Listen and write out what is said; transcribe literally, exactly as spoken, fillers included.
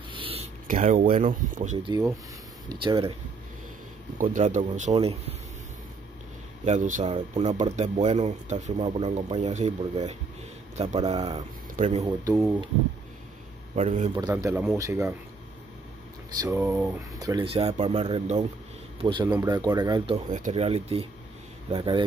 Que es algo bueno, positivo y chévere. Un contrato con Sony, ya tú sabes, por una parte es bueno estar firmado por una compañía así porque está para Premios Juventud, premios importantes de la música. So, felicidades para Mark Rendón, puso el nombre de Ecuador en alto en este reality, la academia.